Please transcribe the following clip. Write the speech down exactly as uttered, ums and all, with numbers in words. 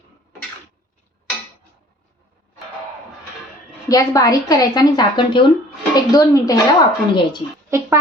Gas बारीक करायचा आणि झाकण ठेवून एक दोन मिनटं ह्याला वाफवून घ्यायची. एक पाच.